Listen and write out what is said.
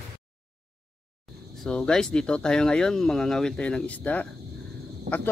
So guys, dito tayo ngayon, mangangawil tayo ng isda.